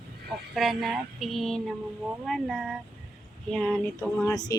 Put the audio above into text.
Okra natin, namumunga na. Yan, itong mga.